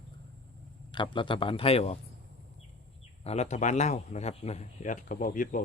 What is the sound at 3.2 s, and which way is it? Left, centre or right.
Speech, left.